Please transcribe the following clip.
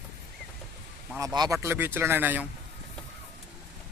మన బాపట్ల బీచ్లోనే నయం.